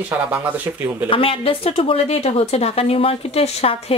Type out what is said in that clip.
সারা বাংলাদেশে free home delivery. আমি অ্যাড্রেসটা একটু বলে দিই, এটা হচ্ছে ঢাকা নিউ মার্কেটের সাথে।